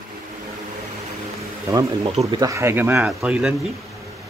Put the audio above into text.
تمام. الموتور بتاعها يا جماعة تايلاندي.